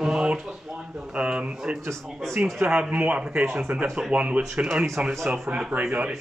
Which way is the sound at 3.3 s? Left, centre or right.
Right.